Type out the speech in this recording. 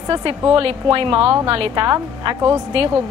Ça, c'est pour les points morts dans l'étable à cause des robots.